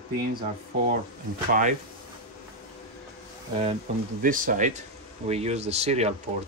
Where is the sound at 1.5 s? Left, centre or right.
Right.